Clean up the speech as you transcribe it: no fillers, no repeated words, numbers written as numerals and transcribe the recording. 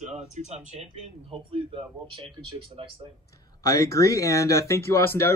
Two-time champion, and hopefully the World Championship's the next thing. I agree, and thank you, Austin Dowdy.